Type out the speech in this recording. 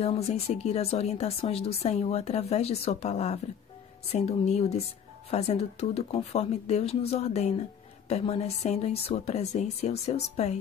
Em seguir as orientações do Senhor através de Sua palavra, sendo humildes, fazendo tudo conforme Deus nos ordena, permanecendo em Sua presença e aos seus pés.